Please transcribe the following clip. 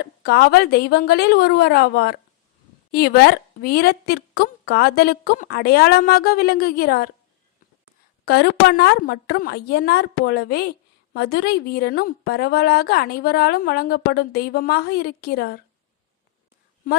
காவல் தெய்வங்களில் ஒருவராவார். இவர் வீரத்திற்கும் காதலுக்கும் அடையாளமாக விளங்குகிறார். கருப்பனார் மற்றும் ஐயனார் போலவே மதுரை வீரனும் பரவலாக அனைவராலும் வழங்கப்படும் தெய்வமாக இருக்கிறார்.